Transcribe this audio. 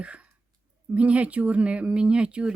Мініатюрні.